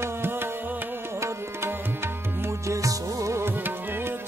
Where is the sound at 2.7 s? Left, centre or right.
Right.